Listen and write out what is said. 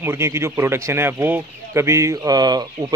मुर्गियों की जो प्रोडक्शन है वो कभी ऊपर।